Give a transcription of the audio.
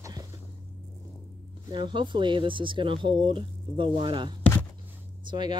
Now hopefully this is gonna hold the water. So I got